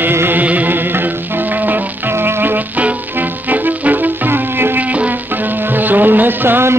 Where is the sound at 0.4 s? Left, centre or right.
Right.